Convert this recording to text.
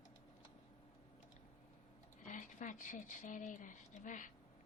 Raz, dwa, trzy, cztery, raz, dwa.